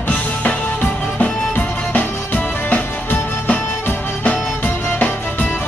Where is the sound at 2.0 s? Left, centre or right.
Left.